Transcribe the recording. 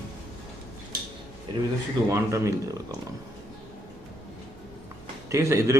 এর ভিতরে শুধু ওয়ানটা মিল যাবে কমন, ঠিক আছে? এদের।